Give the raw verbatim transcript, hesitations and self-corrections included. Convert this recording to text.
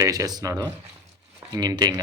వేసేస్తున్నాడు. ఇంక ఇంతే ఇంకా.